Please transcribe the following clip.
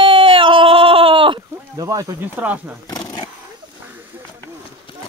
Давай, тут не страшно.